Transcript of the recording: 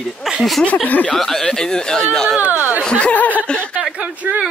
That come true.